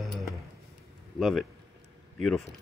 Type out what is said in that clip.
Love it. Beautiful.